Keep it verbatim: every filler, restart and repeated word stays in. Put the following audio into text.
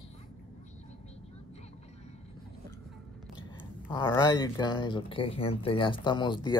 Alright, you guys, ok, gente, ya estamos día.